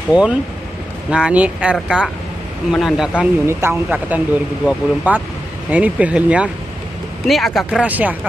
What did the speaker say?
Pun. Nah, ini RK menandakan unit tahun rakitan 2024. Nah, ini behelnya. Ini agak keras ya.